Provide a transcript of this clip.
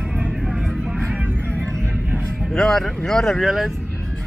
You know what I realized?